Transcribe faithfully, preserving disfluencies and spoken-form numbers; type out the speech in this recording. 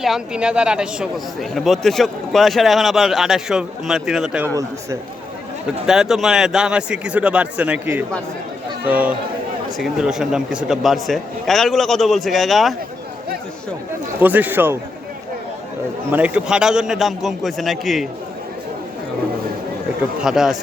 এখন তিন হাজার আঠাশশো করছে। মানে বত্রিশশো কয়াসার এখন আবার আঠাশশো, মানে তিন হাজার টাকা বলতেছে। তো তাহলে তো মানে দাম আজকে কিছুটা বাড়ছে নাকি? তো সে কিন্তু রসুনের দাম কিছুটা বাড়ছে। কাকারগুলো কত বলছে কাকা? পঁচিশশো। মানে একটু ফাটার জন্য দাম কম কইছে নাকি? একটু ফাটা আছে।